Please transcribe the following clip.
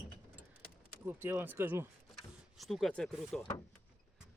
Хлопці, я вам скажу, штука це крута.